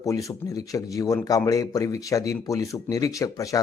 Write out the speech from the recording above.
Police उपनिरीक्षक जीवन Kamble, परिवीक्षाधीन police उपनिरीक्षक प्रशांत.